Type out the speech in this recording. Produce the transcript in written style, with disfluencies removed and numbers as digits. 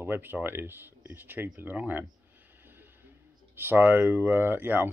The website is cheaper than I am. So yeah, I'm